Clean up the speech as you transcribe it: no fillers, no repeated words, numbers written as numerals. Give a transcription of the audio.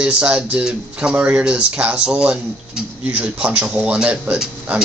They decide to come over here to this castle and usually punch a hole in it, but I